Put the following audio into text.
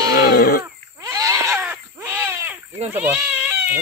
Ingon sa ba?